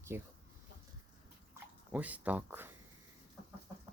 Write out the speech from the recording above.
Ось так.